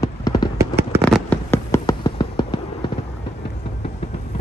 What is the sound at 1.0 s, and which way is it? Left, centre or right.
Fireworks, centre.